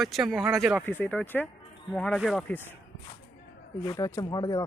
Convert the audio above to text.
হচ্ছে মহারাজের অফিস, এটা হচ্ছে মহারাজের অফিস, এই যে এটা হচ্ছে মহারাজের।